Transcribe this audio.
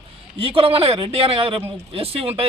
ఈ కులం అనేది రెడ్డి అని కాదు, రేపు ఎస్సీ ఉంటాయి.